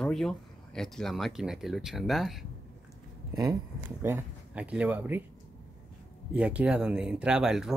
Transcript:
Rollo. Esta es la máquina que lo echa a andar. ¿Eh? Vean, aquí le voy a abrir. Y aquí era donde entraba el rollo.